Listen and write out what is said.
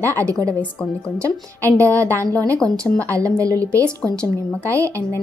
అది కూడా వేసుకోండి కొంచెం. అండ్ దానిలోనే కొంచెం అల్లం వెల్లుల్లి పేస్ట్, కొంచెం నిమ్మకాయ అండ్ then.